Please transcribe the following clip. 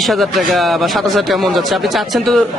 20,000 টাকা বা 27,000 টাকা মন যাচ্ছে। আপনি চাচ্ছেন তো।